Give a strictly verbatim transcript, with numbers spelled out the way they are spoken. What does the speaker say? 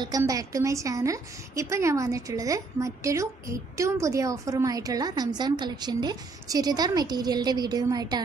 Welcome back to my channel. ഇപ്പോൾ ഞാൻ വന്നിട്ടുള്ളത് മറ്റൊരു ഏറ്റവും പുതിയ ഓഫറുമായിട്ടുള്ള റംസാൻ കളക്ഷന്റെ ചുരിദാർ മെറ്റീരിയലിന്റെ വീഡിയോയുമായിട്ടാണ്.